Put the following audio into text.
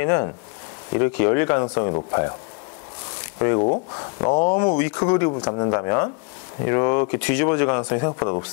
이렇게 열릴 가능성이 높아요. 그리고 너무 weak 그립을 잡는다면 이렇게 뒤집어질 가능성이 생각보다 높습니다.